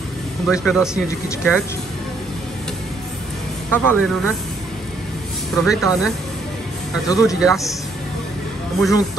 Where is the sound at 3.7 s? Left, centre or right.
Centre.